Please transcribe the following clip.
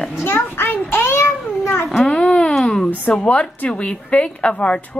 No, I am not. So what do we think of our